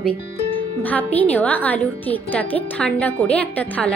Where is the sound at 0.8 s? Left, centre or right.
Centre.